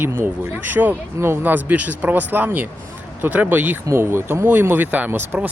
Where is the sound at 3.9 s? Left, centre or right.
Right.